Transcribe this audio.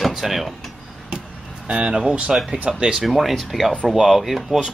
Turn it on. And I've also picked up this. I've been wanting to pick it up for a while. It was